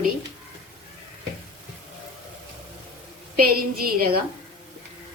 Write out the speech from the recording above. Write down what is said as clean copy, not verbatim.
പെരിഞ്ജീരകം.